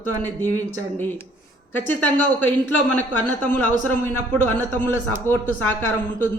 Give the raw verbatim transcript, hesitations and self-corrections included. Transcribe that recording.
ప్రభుత్వాన్ని దీవించండి. ఖచ్చితంగా ఒక ఇంట్లో మనకు అన్నతమ్ములు అవసరమైనప్పుడు అన్నతమ్ముల సపోర్టు, సహకారం ఉంటుంది.